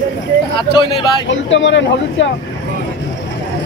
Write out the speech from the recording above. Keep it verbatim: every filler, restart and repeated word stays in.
আচ্ছা, ওই নাই ভাই। হলুদটা মারেন, হলুদটা।